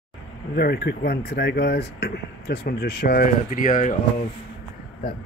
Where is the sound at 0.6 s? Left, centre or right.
Left.